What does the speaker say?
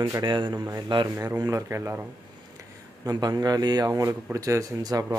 கிடையாது. நம்ம எல்லாருமே ரூமில் இருக்க எல்லோரும் நம்ம பங்காளி அவங்களுக்கு பிடிச்ச செஞ்சு சாப்பிடுவாங்க.